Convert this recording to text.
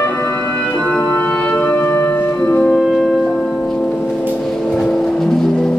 (no speech)